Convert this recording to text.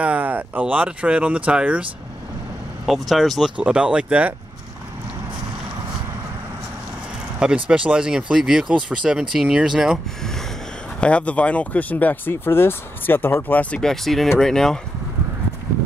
Got a lot of tread on the tires. All the tires look about like that. I've been specializing in fleet vehicles for 17 years now. I have the vinyl cushion back seat for this. It's got the hard plastic back seat in it right now.